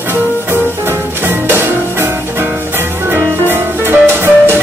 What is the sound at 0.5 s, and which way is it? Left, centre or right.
Music, right.